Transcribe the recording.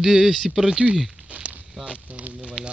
Де сепаратюги? Так, там вони валяються.